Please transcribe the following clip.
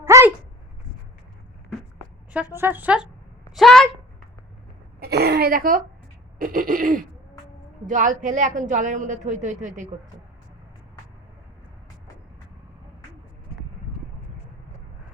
হেই, সর সর সর সর। এই দেখো জল ফেলে এখন জলের মধ্যে থই থই থই থই করছে।